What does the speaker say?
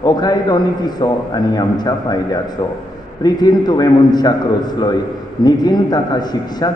हो कायदो नितीचो आनी आमच्या फायद्याचो. प्रितीन तुवें मनशाक रचलोय, नितीन ताका शिक्षा.